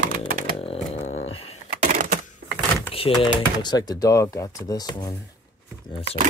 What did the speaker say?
Okay, looks like the dog got to this one. That's all